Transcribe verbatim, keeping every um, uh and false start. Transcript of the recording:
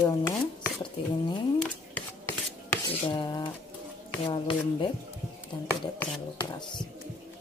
Hasilnya seperti ini, tidak terlalu lembek dan tidak terlalu keras.